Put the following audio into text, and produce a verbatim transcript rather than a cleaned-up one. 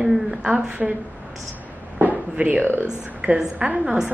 Outfit videos, because I don't know,